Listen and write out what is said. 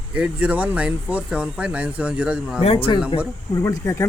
8019475970, అది మన mobile number.